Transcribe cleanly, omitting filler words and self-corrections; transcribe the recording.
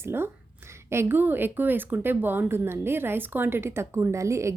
Egg ఎక్కువ వేసుకుంటే బాగుంటుందండి. రైస్ క్వాంటిటీ తక్కువ ఉండాలి, ఎగ్.